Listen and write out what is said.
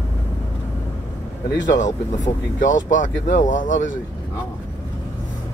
And he's not helping the fucking cars parking there like that, is he? No.